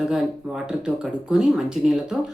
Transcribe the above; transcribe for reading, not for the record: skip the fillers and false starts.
వాటర్తో కడుక్కొని మంచినీళ్ళతో.